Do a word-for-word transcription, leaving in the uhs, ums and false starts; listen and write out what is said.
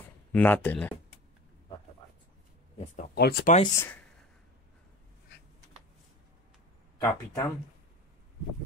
Na tyle. Proszę bardzo. Jest to Old Spice, Kapitan.